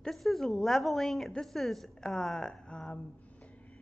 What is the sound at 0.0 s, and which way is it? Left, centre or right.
A woman's voice, centre.